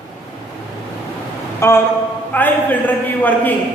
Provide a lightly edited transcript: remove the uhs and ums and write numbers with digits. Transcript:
और oil filter की working.